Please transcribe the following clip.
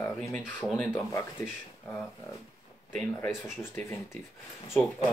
Riemen schonen dann praktisch den Reißverschluss definitiv. So,